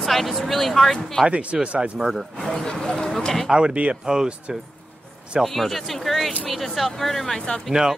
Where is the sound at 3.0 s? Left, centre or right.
Centre.